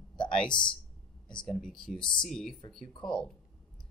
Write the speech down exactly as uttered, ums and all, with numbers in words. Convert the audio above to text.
The ice is going to be Q C for Q cold.